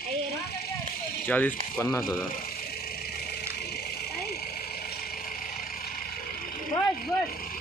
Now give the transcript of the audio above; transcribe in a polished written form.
40-50 हजार. बस बस.